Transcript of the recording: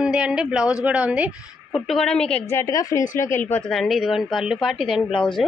ఉంది అండి, బ్లౌజ్ కూడా ఉంది. కుట్టు కూడా మీకు ఎగ్జాక్ట్గా ఫ్రిల్స్లోకి వెళ్ళిపోతుంది అండి. ఇదిగోండి పళ్ళు పాటు, ఇదండి బ్లౌజ్.